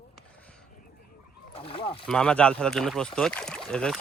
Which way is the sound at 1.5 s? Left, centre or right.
Centre.